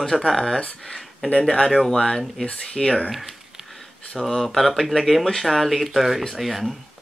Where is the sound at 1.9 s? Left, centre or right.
Centre.